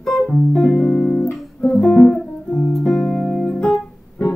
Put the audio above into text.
(no speech)